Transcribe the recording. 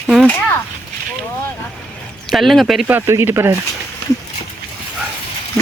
ம், தள்ளுங்க, பெரியப்பா தூக்கிட்டு போறாரு.